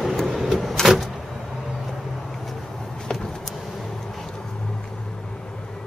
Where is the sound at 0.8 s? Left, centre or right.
Centre.